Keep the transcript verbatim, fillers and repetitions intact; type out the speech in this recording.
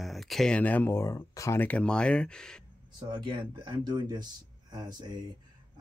K and M or Koenig and Meyer. So again, I'm doing this as a